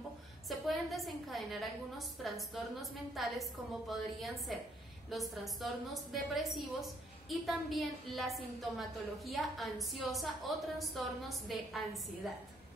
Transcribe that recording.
Se pueden desencadenar algunos trastornos mentales como podrían ser los trastornos depresivos y también la sintomatología ansiosa o trastornos de ansiedad.